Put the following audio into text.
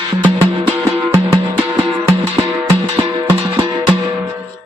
(no speech)